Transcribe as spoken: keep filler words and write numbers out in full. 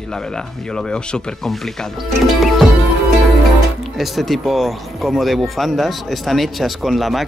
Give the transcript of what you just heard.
La verdad, yo lo veo súper complicado. Este tipo como de bufandas están hechas con la máquina.